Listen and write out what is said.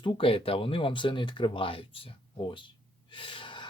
Стукаєте, а вони вам все не відкриваються. Ось.